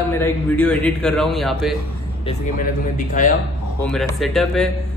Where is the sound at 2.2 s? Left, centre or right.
Left.